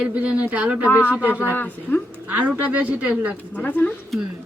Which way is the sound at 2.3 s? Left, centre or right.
Right.